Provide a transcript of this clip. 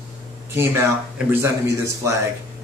Came out and presented me this flag.